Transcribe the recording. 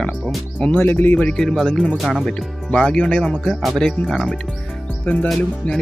അപ്പം ഒന്നുമല്ലെങ്കിൽ ഈ വഴിക്ക് വരുമ്പോൾ അതെങ്കിലും നമുക്ക് കാണാൻ പറ്റും. ഭാഗ്യമുണ്ടെങ്കിൽ നമുക്ക് അവരേക്കും കാണാൻ പറ്റും. അപ്പോൾ എന്തായാലും ഞാൻ.